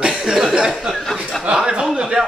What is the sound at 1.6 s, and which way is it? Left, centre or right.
Speech, centre.